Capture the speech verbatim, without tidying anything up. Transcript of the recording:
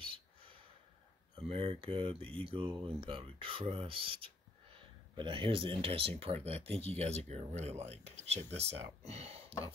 America, the Eagle, and God We Trust. But now here's the interesting part that I think you guys are gonna really like. Check this out. I'll